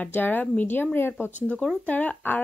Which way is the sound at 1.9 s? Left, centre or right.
Left.